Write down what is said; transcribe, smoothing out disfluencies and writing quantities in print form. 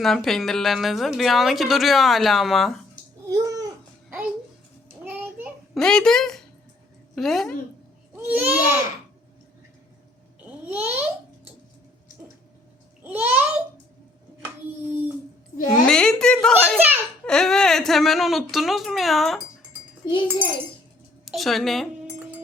Peynirlerinizi. Rüyanınki duruyor hala ama. Ay, nerede? Neydi? Re? Le. Le. Le. Neydi daha? Evet, hemen unuttunuz mu ya? Yeter. Söyleyin.